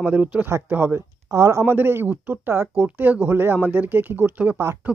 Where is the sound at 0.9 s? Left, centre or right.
Right.